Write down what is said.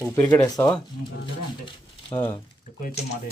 ఒక పిరికెడు వేస్తావా? అంతే. ఎక్కువైతే మాట.